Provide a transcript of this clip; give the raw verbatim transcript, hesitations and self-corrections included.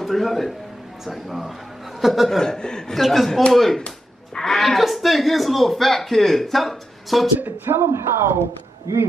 three hundred. It's like, nah. Look at this boy. And just think, he's a little fat kid. Tell, so t- tell him how you even.